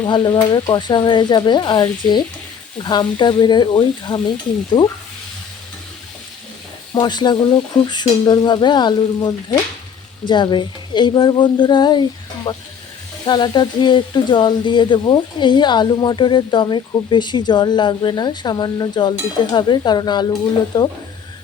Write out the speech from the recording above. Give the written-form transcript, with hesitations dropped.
ভালোভাবে কষা হয়ে যাবে। আর যে ঘামটা বেরোয় ওই ঘামে কিন্তু মশলাগুলো খুব সুন্দরভাবে আলুর মধ্যে যাবে। এইবার বন্ধুরা এই থালাটা ধুয়ে একটু জল দিয়ে দেব। এই আলু মটরের দমে খুব বেশি জল লাগবে না, সামান্য জল দিতে হবে, কারণ আলুগুলো তো